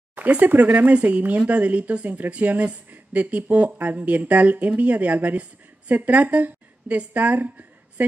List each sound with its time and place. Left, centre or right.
0.3 s speech: right